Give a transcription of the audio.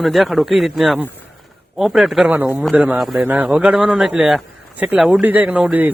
દેખાડું કઈ રીતને આમ ઓપરેટ કરવાનો મુદલમાં આપણે ના વગાડવાનો ને, એટલે છેકલા ઉડી જાય કે ન ઉડી જાય.